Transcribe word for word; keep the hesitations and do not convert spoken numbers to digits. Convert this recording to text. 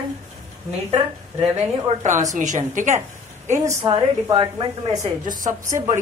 Metre, revenue और transmission, ठीक है। इन सारे डिपार्टमेंट में से जो सबसे बड़ी।